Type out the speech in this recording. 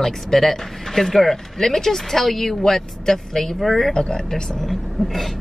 Like spit it. Because girl, let me just tell you what the flavor. Oh god, there's someone.